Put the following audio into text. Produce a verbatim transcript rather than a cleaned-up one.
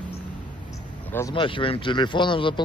Размахиваем телефоном за.